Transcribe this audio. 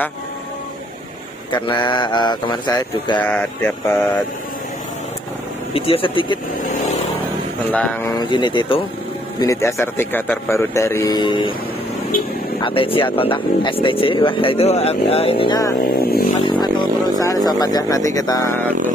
Karena kemarin saya juga dapat video sedikit tentang unit itu, unit SR3 terbaru dari ATJ atau entah STJ. Wah, itu intinya masih satu perusahaan sobat ya. Nanti kita tunggu.